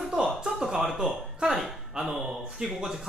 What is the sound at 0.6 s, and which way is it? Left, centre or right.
Speech, centre.